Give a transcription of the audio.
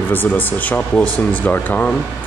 Visit us at shopwilsons.com.